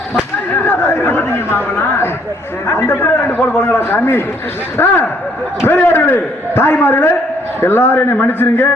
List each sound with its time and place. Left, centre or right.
0.5 s chatter: left
2.6 s a man's voice: left